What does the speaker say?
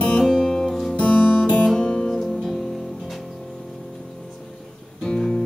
(no speech)